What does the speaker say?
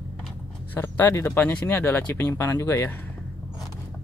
Serta di depannya sini ada laci penyimpanan juga ya.